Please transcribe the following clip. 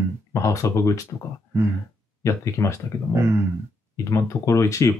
まあ、ハウス・オブ・グッチとかやってきましたけども、今のところ1位。